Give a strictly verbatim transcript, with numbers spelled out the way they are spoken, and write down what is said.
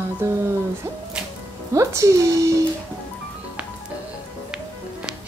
하나, 둘, 셋. 그렇지.